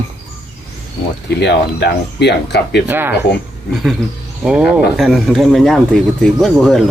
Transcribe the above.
งวดที่แล้วดังเปี้ยงครับเปียครับผม โอ้ คันมันย่ามถือก็ถือเบิดบ่เฮือน